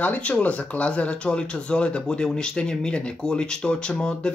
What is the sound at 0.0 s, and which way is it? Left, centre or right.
Speech, left.